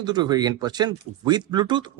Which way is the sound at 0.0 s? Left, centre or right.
Centre.